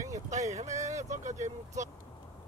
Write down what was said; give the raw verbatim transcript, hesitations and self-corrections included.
Tệ hắn này, do cái gì.